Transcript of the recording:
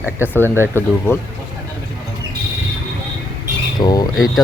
একটা সিলিন্ডার একটু দুর্বল। তো এইটা।